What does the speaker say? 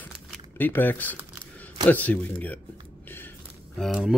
8 packs. Let's see what we can get. The